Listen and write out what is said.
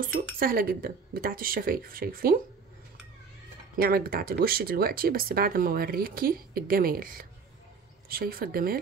بصوا سهلة جدا بتاعه الشفايف، شايفين؟ نعمل بتاعه الوش دلوقتي بس بعد ما اوريكي الجمال. شايفه الجمال؟